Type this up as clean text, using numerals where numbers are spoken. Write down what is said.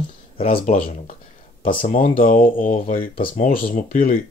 Razblaženog. Pa sam onda, ovaj, pa smo ovo što smo pili.